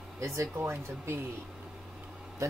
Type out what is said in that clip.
Is it going to be the